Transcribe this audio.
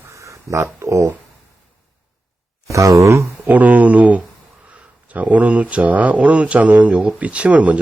낫오. 다음 오른우. 자, 오른우자. 오른우자는 요거 삐침을 먼저